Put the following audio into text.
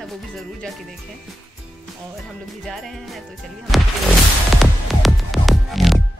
वो भी ज़रूर जाके देखें। और हम लोग भी जा रहे हैं, तो चलिए हम।